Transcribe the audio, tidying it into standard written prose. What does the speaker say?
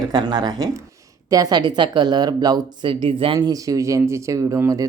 करणार आहे. त्या साडीचा कलर, ब्लाऊजचं डिझाईन ही शिवजयंतीच्या व्हिडिओमध्ये.